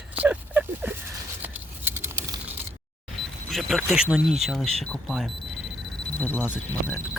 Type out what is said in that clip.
Вже практично ніч, але ще копаємо. Вилазить монетка.